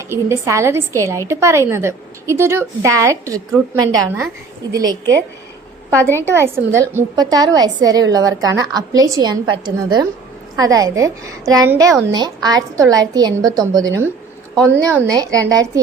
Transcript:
ഇതിന്റെ സാലറി സ്കെയിലായിട്ട് പറയുന്നത്. ഇതൊരു ഡയറക്റ്റ് റിക്രൂട്ട്മെന്റ് ആണ്. ഇതിലേക്ക് 18 വയസ്സ് മുതൽ 36 വയസ്സ് വരെയുള്ളവർക്കാണ് അപ്ലൈ ചെയ്യാൻ പറ്റുന്നത്. അതായത് 2-1-1989-നും 1-1-2000.